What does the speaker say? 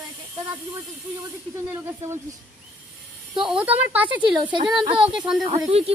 দাদা তুই বলছিস পিছন দিয়ে লোক এসছে বলছিস। তো ও তো আমার পাশে ছিল, সেজন্য আমি তো ওকে সন্দেহ করেছি। তুই কি?